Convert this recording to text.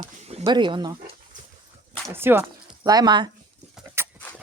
Бери воно. Все, Лайма.